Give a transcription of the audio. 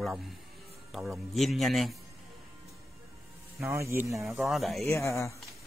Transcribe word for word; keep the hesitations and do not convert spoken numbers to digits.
Lòng đầu lòng zin nha anh em. Nó zin là nó có để uh,